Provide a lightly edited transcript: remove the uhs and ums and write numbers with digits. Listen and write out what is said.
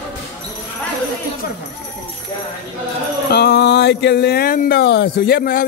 Ay, qué lindo. Su yerno ya.